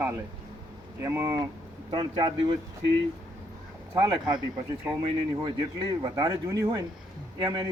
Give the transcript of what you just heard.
ચાલે. એમાં 3-4 દિવસથી ચાલે ખાટી, પછી 6 મહિનાની હોય, જેટલી વધારે જૂની હોય ને એમ એની.